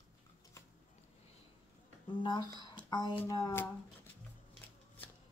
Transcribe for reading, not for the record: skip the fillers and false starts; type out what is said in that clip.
Nach einer